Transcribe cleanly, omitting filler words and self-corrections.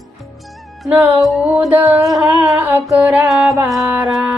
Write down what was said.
9, 10, 11, 12.